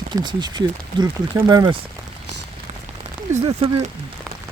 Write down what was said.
Kimse hiçbir şey durup dururken vermez. Biz de tabii.